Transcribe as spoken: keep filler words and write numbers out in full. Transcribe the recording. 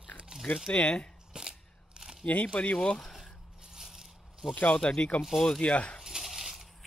गिरते हैं यहीं पर ही वो वो क्या होता है, डिकम्पोज या।